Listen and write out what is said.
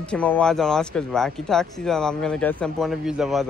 More rides on Oscar's wacky taxis, and I'm gonna get some point of views of other.